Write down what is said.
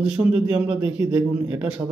Position যদি আমরা দেখি, দেখুন এটা।